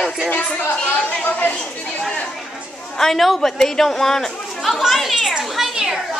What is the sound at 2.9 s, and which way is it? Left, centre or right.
A woman's voice, centre.